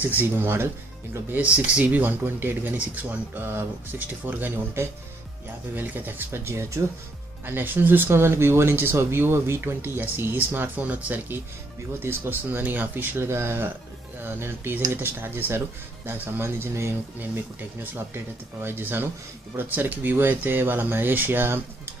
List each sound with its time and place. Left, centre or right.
0.0 s speech: right
1.3 s speech: right
4.8 s speech: right
5.8 s speech: right
7.4 s speech: right
12.0 s speech: right
17.9 s speech: right